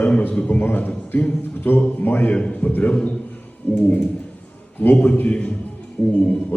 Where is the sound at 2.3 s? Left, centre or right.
Left.